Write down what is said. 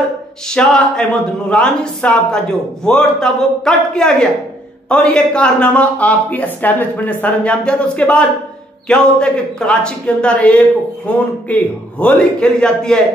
शाह अहमद नूरानी साहब का जो वोट था वो कट किया गया और ये कारनामा आपकी एस्टेब्लिशमेंट ने सर अंजाम दिया। तो उसके बाद क्या होता है कि कराची के अंदर एक खून की होली खेली जाती है।